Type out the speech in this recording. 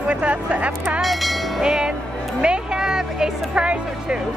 With us at Epcot and may have a surprise or two.